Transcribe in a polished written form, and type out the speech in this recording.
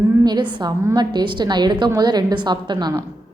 உண்மையிலே செம்ம டேஸ்ட்டு. நான் எடுக்கும் போதே 2 சாப்பிட்டேன் நான்.